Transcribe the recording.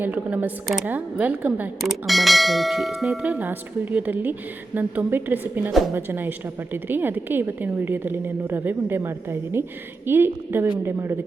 ಎಲ್ರಿಗೂ ನಮಸ್ಕಾರ. Welcome back to ಅಮ್ಮನ ಕೈರುಚಿ. ಸ್ನೇಹಿತರೆ, ಲಾಸ್ಟ್ ವಿಡಿಯೋದಲ್ಲಿ ನಾನು ತೊಂಬೆಟ್ಟು ರೆಸಿಪಿನ ತುಂಬ ಜನ ಇಷ್ಟಪಟ್ಟಿದ್ರಿ. ಅದಕ್ಕೆ ಇವತ್ತಿನ ವಿಡಿಯೋದಲ್ಲಿ ನಾನು ರವೆ ಉಂಡೆ ಮಾಡ್ತಾಯಿದ್ದೀನಿ. ಈ ರವೆ ಉಂಡೆ ಮಾಡೋದಕ್ಕೆ.